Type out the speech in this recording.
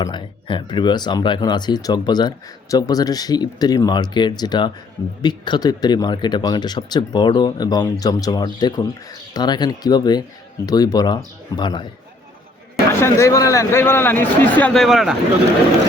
বানায়। হ্যাঁ প্রিভিয়াস, আমরা এখন আছি চকবাজার। চকবাজারের সেই ইফতারি মার্কেট, যেটা বিখ্যাত ইফতারি মার্কেট এবং এটা সবচেয়ে বড় এবং জমজমাট। দেখুন তারা এখানে কিভাবে দই বড়া বানায়। আসেন, দই বড়া নেন, দই বড়া নেন, স্পেশাল দই বড়াটা।